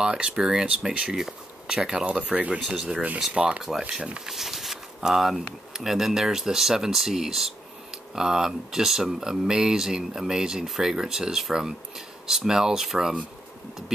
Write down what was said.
Experience. Make sure you check out all the fragrances that are in the spa collection. And then there's the Seven Seas. Just some amazing, amazing fragrances from smells from the